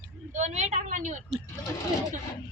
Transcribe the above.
दोन वेळ टाकला निवड.